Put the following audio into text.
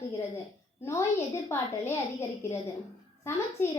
நோய் எதிர்ப்பாற்றலை அதிகரிக்கிறது. சமச்சீர்.